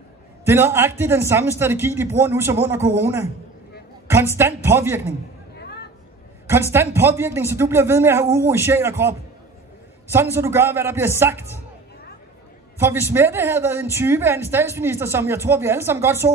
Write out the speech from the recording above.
Det er nøjagtigt den samme strategi, de bruger nu som under corona. Konstant påvirkning. Konstant påvirkning, så du bliver ved med at have uro i sjæl og krop. Sådan så du gør, hvad der bliver sagt. For hvis Mette havde været en type af en statsminister, som jeg tror, vi alle sammen godt så.